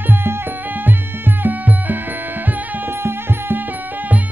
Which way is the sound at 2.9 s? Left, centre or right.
Right.